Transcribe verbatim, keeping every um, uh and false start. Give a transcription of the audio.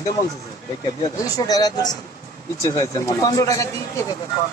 মন চাইছে দেখে দিয়ে দেন। দুইশো টাকা দিচ্ছি। ইচ্ছে চাইছে মনে হয়। পনেরো টাকা দিতে হবে।